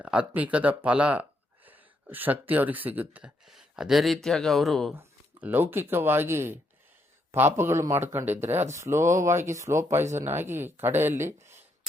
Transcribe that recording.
ಆತ್ಮಿಕದ ಫಲ ಶಕ್ತಿ ಅವ್ರಿಗೆ ಸಿಗುತ್ತೆ. ಅದೇ ರೀತಿಯಾಗಿ ಅವರು ಲೌಕಿಕವಾಗಿ ಪಾಪಗಳು ಮಾಡ್ಕೊಂಡಿದ್ರೆ ಅದು ಸ್ಲೋವಾಗಿ ಸ್ಲೋ ಪಾಯ್ಸನ್ ಆಗಿ ಕಡೆಯಲ್ಲಿ.